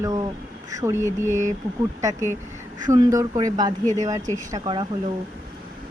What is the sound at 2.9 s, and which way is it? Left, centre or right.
Speech, centre.